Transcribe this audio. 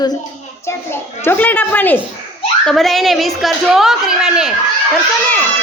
Chocolate આપવાની. તો બધા એને વિશ કરજો હો ક્રિવાને. કરશો ને?